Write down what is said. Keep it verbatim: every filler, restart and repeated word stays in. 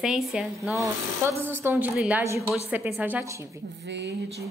Essência, nossa, todos os tons de lilás, de roxo que você pensar, eu já tive. Verde.